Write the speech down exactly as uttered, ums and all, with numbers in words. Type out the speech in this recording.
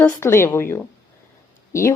Щасливою.